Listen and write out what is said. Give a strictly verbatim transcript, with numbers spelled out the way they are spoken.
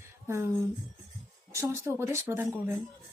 সমস্ত উপদেশ প্রদান করবেন।